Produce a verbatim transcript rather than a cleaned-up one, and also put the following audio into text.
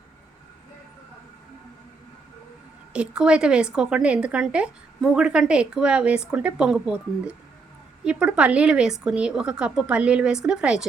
ఎక్కువైతే వేసుకోకండి, ఎందుకంటే మూగుడు కంటే ఎక్కువ వేసుకుంటే పొంగిపోతుంది. ఇప్పుడు పల్లీలు వేసుకుని ఒక కప్పు పల్లీలు వేసుకుని ఫ్రై.